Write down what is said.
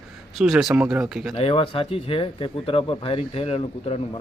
શું છે સમગ્ર હકીકત? એ વાત સાચી છે કે કૂતરા પર ફાયરિંગ થયેલ અને કૂતરાનું.